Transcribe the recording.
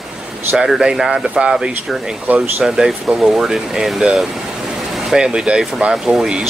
Saturday 9 to 5 Eastern, and closed Sunday for the Lord and Family Day for my employees.